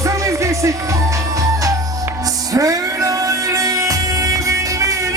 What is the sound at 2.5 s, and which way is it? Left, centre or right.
Music, right.